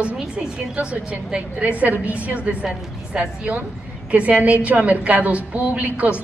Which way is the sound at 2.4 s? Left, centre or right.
Centre.